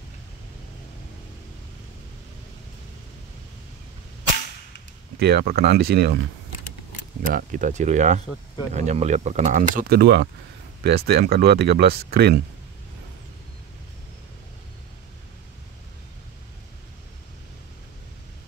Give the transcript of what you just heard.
Oke ya, perkenaan di sini Om. Enggak kita ciru ya. Ini hanya melihat perkenaan shoot kedua BST MK2 13 Green.